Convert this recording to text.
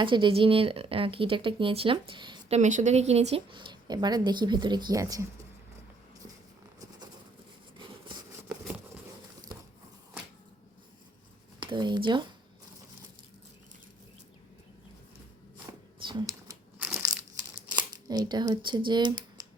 আছে রেজিনের কিট একটা কিনেছিলাম, এটা মেশো থেকে কিনেছি। এবারে দেখি ভেতরে কি আছে। তো এই যে, আচ্ছা, এইটা হচ্ছে যে।